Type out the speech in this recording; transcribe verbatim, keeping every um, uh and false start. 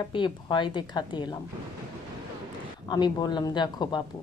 পেয়ে ভয় দেখাতে এলাম। আমি বললাম, দেখো বাপু।